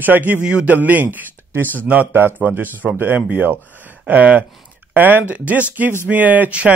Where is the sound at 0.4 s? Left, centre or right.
Centre.